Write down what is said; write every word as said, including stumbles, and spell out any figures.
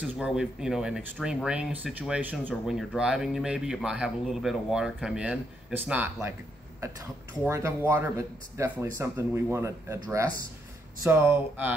Where we've, you know, in extreme rain situations or when you're driving, you maybe you might have a little bit of water come in. It's not like a torrent of water, but it's definitely something we want to address. So, uh,